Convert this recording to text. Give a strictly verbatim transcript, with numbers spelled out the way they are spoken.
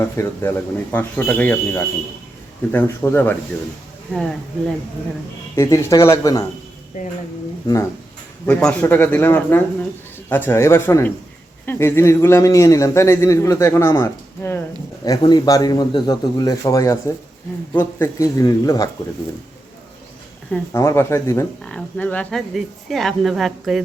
ফেরত দেওয়া লাগবে না, এই পাঁচশো টাকাই আপনি রাখেন, কিন্তু এখন সোজা বাড়ি যাবেন। হ্যাঁ, লেন, ধরেন। এই তিরিশ টাকা লাগবে না? টাকা লাগবে না। না, ওই পাঁচশো টাকা দিলাম আপনার। আচ্ছা, এবার শোনেন, এই জিনিসগুলো আমি নিয়ে নিলাম, তাই না? এই জিনিসগুলো তো এখন আমার। হ্যাঁ। এখন এই বাড়ির মধ্যে যতগুলো সবাই আছে প্রত্যেককে এই জিনিসগুলো ভাগ করে দিবেন। আমার বাসায় দিবেন। আপনার বাসায় দিচ্ছি, আপনি ভাগ করে।